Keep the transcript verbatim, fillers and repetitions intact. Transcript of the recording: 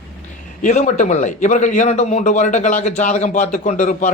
இது மட்டுமில்லை, இவர்கள் இரண்டு மூன்று வருடங்களாக ஜாதகம் பார்த்து கொண்டிருப்பார்கள்.